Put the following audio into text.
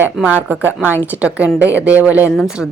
മാർക്കൊക്കെ വാങ്ങിച്ചിട്ടൊക്കെ ഉണ്ട്. അതേപോലെ എന്നും.